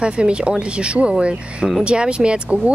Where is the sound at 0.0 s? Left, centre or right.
Centre.